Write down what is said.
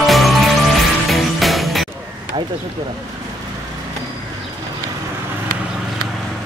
ಆಯ್ತು, ಶುಕ್ರ.